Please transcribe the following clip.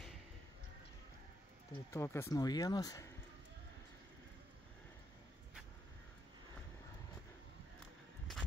Tai tokios naujienos.